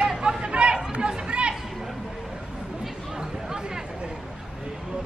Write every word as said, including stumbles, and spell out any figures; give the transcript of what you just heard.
Dobrze, breć, dobrze, breć!